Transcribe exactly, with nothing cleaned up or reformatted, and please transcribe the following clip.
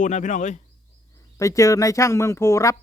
นะพี่น้องเอ้ย ไปเจอในช่างเมืองโพรับ